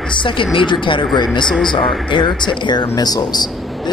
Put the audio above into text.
The second major category of missiles are air-to-air missiles.